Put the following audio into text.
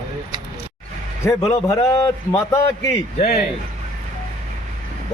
జై బోలో భారత్ మాతా కీ జై.